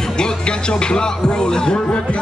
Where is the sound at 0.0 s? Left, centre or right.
Centre.